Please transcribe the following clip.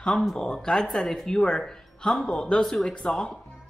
Humble. God said if you are humble, those who exalt